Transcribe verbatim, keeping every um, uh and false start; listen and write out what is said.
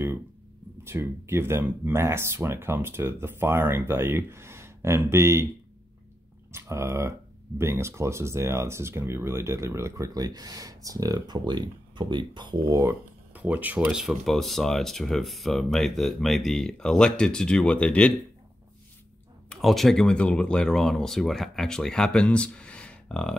To give them mass when it comes to the firing value, and B, uh, being as close as they are, this is gonna be really deadly really quickly. It's uh, probably, probably poor, poor choice for both sides to have uh, made the made the elected to do what they did. I'll check in with you a little bit later on, and we'll see what ha- actually happens. Uh,